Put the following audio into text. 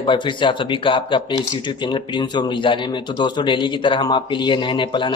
एक बार फिर से आप सभी का आपके अपने इस YouTube channel Prince home designer में। तो दोस्तों डेली की तरह हम आपके लिए नए नए प्लान।